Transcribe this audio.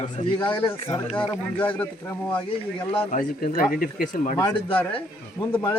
ಈಗಾಗಲೇ ಸರ್ಕಾರ ಮುಂಜಾಗ್ರತಾ ಕ್ರಮವಾಗಿ ಈಗೆಲ್ಲ ಕಾಳಜಿ ಕೇಂದ್ರ ಐಡೆಂಟಿಫಿಕೇಶನ್ ಮಾಡಿದ್ದಾರೆ. ಮುಂದೆ ಮಳೆ.